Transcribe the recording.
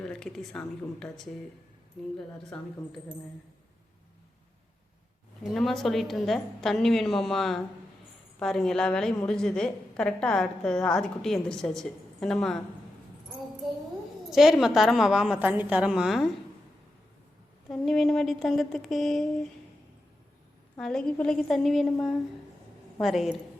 விளக்கேற்றி சாமி கும்பிட்டாச்சு. நீங்களும் எல்லோரும் சாமி கும்பிட்டுக்கோங்க. என்னம்மா சொல்லிட்டு இருந்த? தண்ணி வேணுமாம்மா? பாருங்க, எல்லா வேலையும் முடிஞ்சுது. கரெக்டாக அடுத்த ஆதிக்குட்டி எந்திரிச்சாச்சு. என்னம்மா? சரிம்மா, தரம்மா, வாம்மா, தண்ணி தரம்மா. தண்ணி வேணுமாடி தங்கத்துக்கு? அழகி பிள்ளைக்கு தண்ணி வேணுமா? வரையிரு.